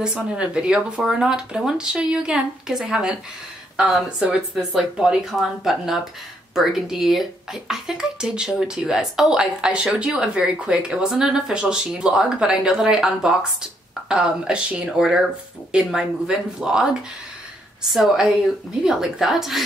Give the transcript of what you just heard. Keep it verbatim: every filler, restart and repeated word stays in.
This one in a video before or not, but I wanted to show you again because I haven't. Um, so it's this like bodycon button-up burgundy. I, I think I did show it to you guys. Oh, I, I showed you a very quick, it wasn't an official Shein vlog, but I know that I unboxed um, a Shein order in my move-in vlog. So I, maybe I'll link that.